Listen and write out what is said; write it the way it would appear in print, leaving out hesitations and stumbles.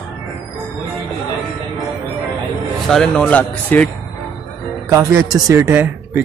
9.5 lakh set, काफ़ी अच्छा set है।